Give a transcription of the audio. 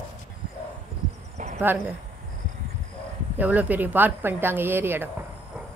பாருங்கள் எவ்வளோ பெரிய பார்க் பண்ணிட்டாங்க ஏரி இடம்.